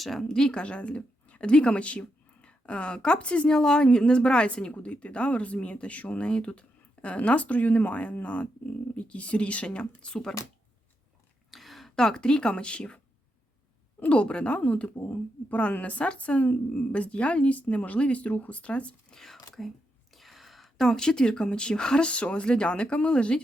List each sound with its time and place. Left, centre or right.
0.0 s speech: centre
0.3 s speech: centre
11.5 s speech: centre; by 13.0 s left
14.0 s speech: left
19.1 s whispering: centre
20.1 s speech: centre